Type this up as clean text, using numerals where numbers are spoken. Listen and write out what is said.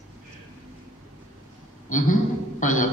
Угу, понятно.